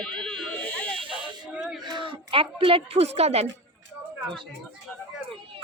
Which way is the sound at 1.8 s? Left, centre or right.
Right.